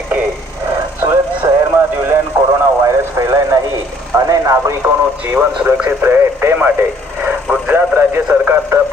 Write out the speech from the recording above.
કે સુરત શહેરમાં જીવલેણ કોરોના વાયરસ ફેલાય નહીં અને નાગરિકોનું જીવન સુરક્ષિત રહે તે માટે ગુજરાત રાજ્ય સરકાર તરફ.